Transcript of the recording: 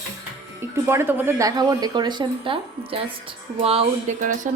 একটু পরে তোমাদের দেখাবো ডেকোরেশনটা, just wow decoration.